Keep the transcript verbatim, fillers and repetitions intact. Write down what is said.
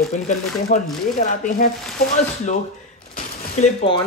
Open कर लेते हैं और लेकर आते हैं first look clip on.